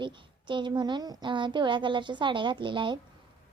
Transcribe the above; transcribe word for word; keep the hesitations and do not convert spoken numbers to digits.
Change म्हणून पिवळ्या कलरच्या साड्या घातलेल्या आहेत.